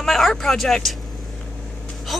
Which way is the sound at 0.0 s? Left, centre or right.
Centre.